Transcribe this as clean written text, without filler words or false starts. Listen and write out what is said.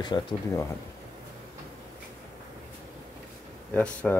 Deixar tudo em ordem. Essa